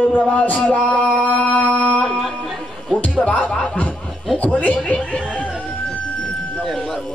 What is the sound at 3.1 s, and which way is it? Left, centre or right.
Speech, left.